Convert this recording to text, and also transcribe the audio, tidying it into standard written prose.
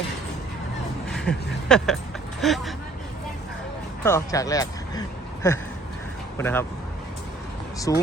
ออกฉากแรก คุณนะครับ สูง